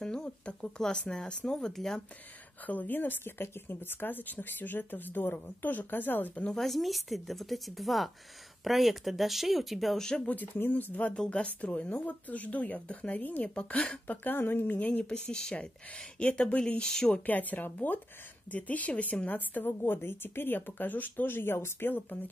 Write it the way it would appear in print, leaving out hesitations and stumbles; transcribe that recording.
Ну, вот такая классная основа для хэллоуиновских каких-нибудь сказочных сюжетов. Здорово. Тоже, казалось бы, но возьмись ты, да, вот эти два проекта дошей, у тебя уже будет минус 2 долгостроя. Но вот жду я вдохновения, пока оно меня не посещает. И это были еще 5 работ 2018 года. И теперь я покажу, что же я успела.